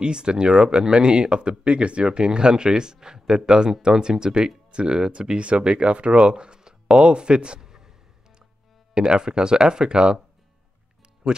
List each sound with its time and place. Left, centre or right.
0.0 s speech: right
8.9 s speech: right
11.2 s speech: centre